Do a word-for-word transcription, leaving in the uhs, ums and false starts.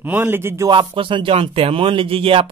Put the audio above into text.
मान लीजिए जो आप क्वेश्चन जानते हैं, मान लीजिए ये आप।